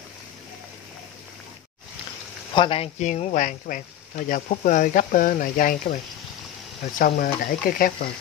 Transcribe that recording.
Khoai lang chiên cũng vàng các bạn. Bây giờ Phúc gấp này ra các bạn. Rồi xong để cái khác vào.